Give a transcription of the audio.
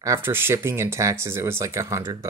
After shipping and taxes, it was like $100.